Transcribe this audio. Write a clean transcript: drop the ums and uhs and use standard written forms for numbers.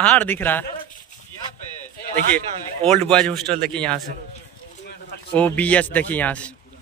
पहाड़ दिख रहा है। देखिए old boys hostel देखिए यहाँ से, OBH देखिए यहाँ से।